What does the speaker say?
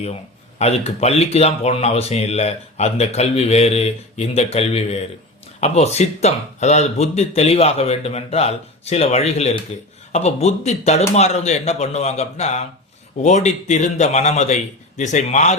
அதுக்கு பள்ளிக்கு தான் போகணும்னு அவசியம் இல்லை. அந்த கல்வி வேறு, இந்த கல்வி வேறு. அப்போ சித்தம், அதாவது புத்தி தெளிவாக வேண்டும் என்றால் சில வழிகள் இருக்கு. அப்போ புத்தி தடுமாறுறவங்க என்ன பண்ணுவாங்க அப்படின்னா, ஓடித்திருந்த மனமதை திசை மாறி.